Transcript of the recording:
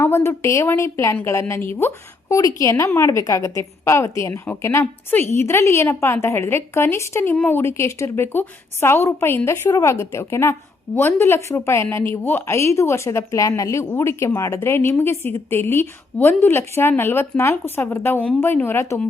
ಒಂದು ಠೇವಣಿ ಪ್ಲ್ಯಾನ್ಗಳನ್ನು ನೀವು ಹೂಡಿಕೆಯನ್ನು ಮಾಡಬೇಕಾಗತ್ತೆ, ಪಾವತಿಯನ್ನು, ಓಕೆನಾ? ಸೊ ಇದರಲ್ಲಿ ಏನಪ್ಪ ಅಂತ ಹೇಳಿದ್ರೆ, ಕನಿಷ್ಠ ನಿಮ್ಮ ಹೂಡಿಕೆ ಎಷ್ಟಿರಬೇಕು? 1000 ರೂಪಾಯಿಯಿಂದ ಶುರುವಾಗುತ್ತೆ, ಓಕೆನಾ? 1 ಲಕ್ಷ ರೂಪಾಯಿಯನ್ನು ನೀವು 5 ವರ್ಷದ ಪ್ಲ್ಯಾನ್ನಲ್ಲಿ ಹೂಡಿಕೆ ಮಾಡಿದ್ರೆ ನಿಮಗೆ ಸಿಗುತ್ತೆ ಇಲ್ಲಿ 1,44,990.